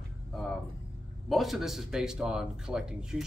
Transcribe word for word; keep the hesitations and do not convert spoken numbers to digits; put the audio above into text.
Um, most of this is based on collecting huge